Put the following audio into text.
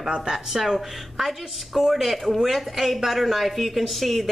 About that. So I just scored it with a butter knife. You can see.